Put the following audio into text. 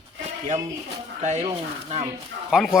เตรียมใส่ลงน้ำ ถอนขวด